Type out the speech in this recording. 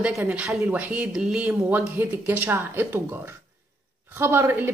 ده كان الحل الوحيد لمواجهة الجشع التجار. الخبر اللي